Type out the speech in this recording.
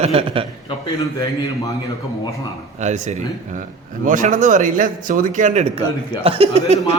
കപ്പയിലും തേങ്ങയിലും മാങ്ങയിലും ഒക്കെ മോഷണമാണ്. അത് ശരി. മോഷണം എന്ന് പറയില്ല, ചോദിക്കാണ്ട് എടുക്കുക. എടുക്കുക. അതായത്.